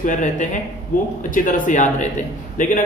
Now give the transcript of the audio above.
Square रहते हैं वो अच्छी तरह से याद रहते हैं। लेकिन।